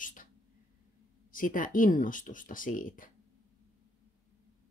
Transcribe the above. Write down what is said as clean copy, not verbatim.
Sitä innostusta siitä.